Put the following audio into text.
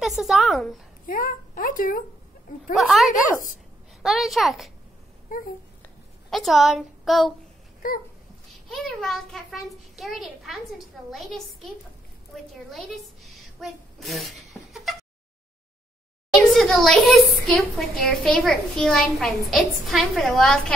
This is on. Yeah, I do. I'm pretty sure it is. Let me check. Okay. It's on. Go. Go. Hey there, Wildcat friends. Get ready to pounce into the latest scoop with your latest into the latest scoop with your favorite feline friends. It's time for the Wildcat.